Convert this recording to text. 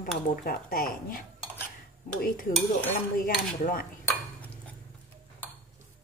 Vào bột gạo tẻ nhé. Mỗi thứ độ 50 g một loại.